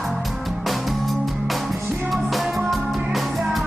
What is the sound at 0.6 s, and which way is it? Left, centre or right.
Music, centre.